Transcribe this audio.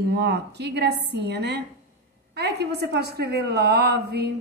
Ó, que gracinha, né? Aí aqui você pode escrever love.